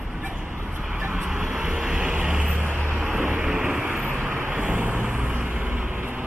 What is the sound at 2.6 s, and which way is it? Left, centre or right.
Vehicle, right.